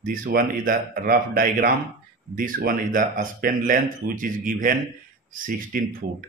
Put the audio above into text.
This one is the rough diagram. This one is the span length which is given 16 foot.